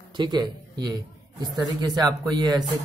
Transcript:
ठीक है, ये इस तरीके से आपको ये ऐसे।